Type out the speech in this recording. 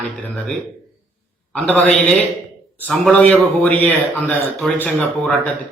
தீர்மானித்திருந்தது. அந்த வகையிலே சம்பள உயர்வு கோரிய அந்த தொழிற்சங்க போராட்டத்திற்கு